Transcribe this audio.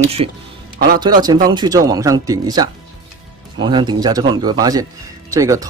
去。好了，推到前方去之后，往上顶一下，往上顶一下之后，你就会发现这个头。